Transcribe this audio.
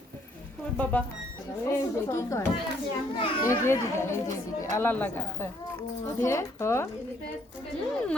বাবা। এই যে কি করে, এই যে এদিকে, এই যে এদিকে আলা লাগা দে।